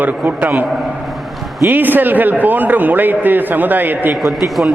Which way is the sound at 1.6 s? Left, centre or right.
Right.